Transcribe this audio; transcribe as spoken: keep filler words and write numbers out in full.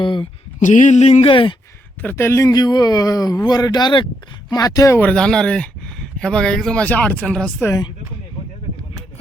जी लिंग आहे, तर त्या लिंगी वर डायरेक्ट माथ्यावर जाणार आहे. हे बघा, एकदम अशा अडचण रस्ता आहे.